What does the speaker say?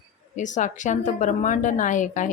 हे साक्षात ब्रह्मांड नायक आहे.